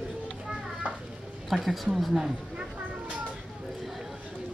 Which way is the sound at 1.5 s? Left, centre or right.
Centre.